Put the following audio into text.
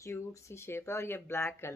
Cute सी shape है और ये ब्लैक कलर।